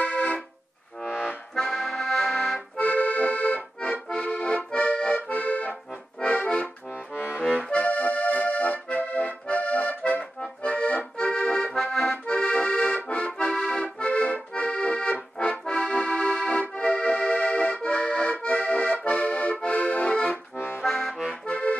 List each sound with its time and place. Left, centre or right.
0.0 s music: left
1.5 s accordion: centre
2.8 s accordion: left
7.2 s accordion: left
7.5 s accordion: left
11.7 s accordion: centre
12.4 s accordion: left
20.5 s accordion: left
20.8 s accordion: centre
21.3 s accordion: left